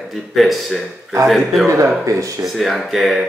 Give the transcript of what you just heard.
Di pesce, per esempio. Dipende dal pesce. Sì, anche.